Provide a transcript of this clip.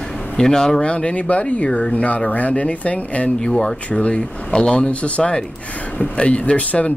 You're not around anybody, you're not around anything, and you are truly alone in society. There's 7